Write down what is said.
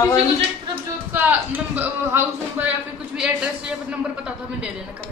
किसी को जट प्रभजोत का number, house number या फिर कुछ भी एड्रेस या फिर नंबर पता था हमें दे देना।